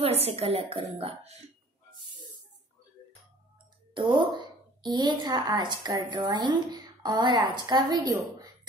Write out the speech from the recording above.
से कलर करूंगा। तो ये था आज का ड्राइंग और आज का वीडियो।